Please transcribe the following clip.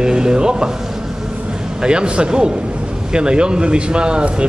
לאירופה. הים סגור. כן, היום זה נשמע.